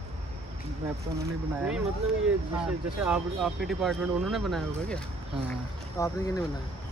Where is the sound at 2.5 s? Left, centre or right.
Centre.